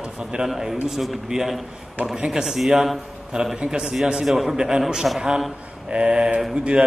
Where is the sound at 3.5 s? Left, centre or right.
Right.